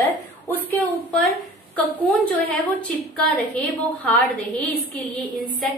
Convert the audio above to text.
उसके ऊपर ककून जो है वो चिपका रहे, वो हार्ड रहे, इसके लिए इंसेक्ट।